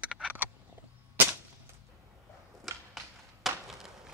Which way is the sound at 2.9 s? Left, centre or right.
Centre.